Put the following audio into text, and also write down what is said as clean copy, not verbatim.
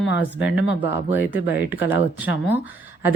మా హస్బెండ్, మా బాబు అయితే బయటకు అలా వచ్చాము. అది.